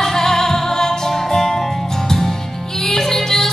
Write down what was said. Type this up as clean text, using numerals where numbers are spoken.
How I try. Easy.